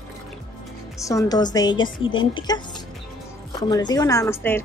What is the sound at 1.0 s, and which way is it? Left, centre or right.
A woman's voice, centre.